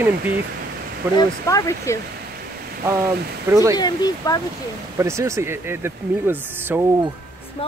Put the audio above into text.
And beef, but it was barbecue. But it was like chicken and beef barbecue. But it, seriously, the meat was so